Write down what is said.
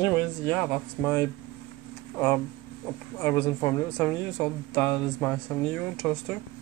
Anyways, yeah, that's my, I was informed it was 70 years old. That is my 70-year-old toaster.